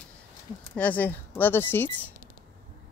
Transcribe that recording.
It has a leather seats.